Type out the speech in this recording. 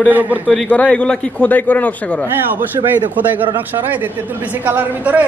এর উপর তৈরি করা, এগুলা কি খোদাই করে নকশা করা? হ্যাঁ অবশ্যই ভাই, এটা খোদাই করা নকশা করা, এই তেঁতুল বিচি কালারের ভিতরে।